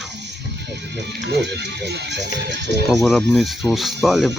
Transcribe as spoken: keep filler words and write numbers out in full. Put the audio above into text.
По виробництву сталі.